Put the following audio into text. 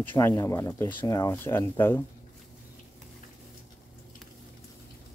ឆ្ងាញ់ណាស់បាទដល់ពេលស្ងោរឆ្អិនទៅ។